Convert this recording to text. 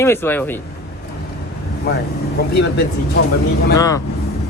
นี่ไม่สวยว่ะพี่ ไม่ของพี่มันเป็นสี่ช่องแบบนี้ใช่ไหม อ่า